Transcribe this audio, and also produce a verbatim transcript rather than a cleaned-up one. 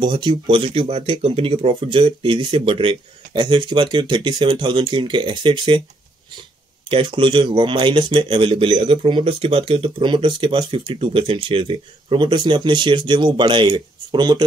बहुत ही पॉजिटिव बात है। कंपनी के प्रॉफिट जो है तेजी से बढ़ रहे हैं। एसेट्स की बात करें thirty seven thousand के इनके एसेट्स है। कैश फ्लो जो है वो माइनस में अवेलेबल है। अगर प्रोमोटर्स की बात करें तो प्रोमोटर्स के पास fifty two percent share है। प्रोमोटर्स ने अपने शेयर्स जो है वो बढ़ाए हैं। प्रोमोटर्स।